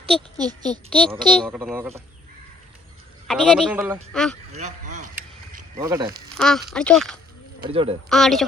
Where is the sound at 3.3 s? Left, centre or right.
Centre.